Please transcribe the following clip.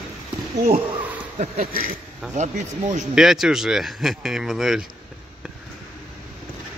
О! Забить можно. 5 уже, Эммануэль.